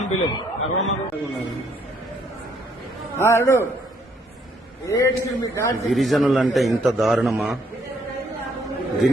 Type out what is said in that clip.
గిరిజనులంటే ఇంత దారుణమా?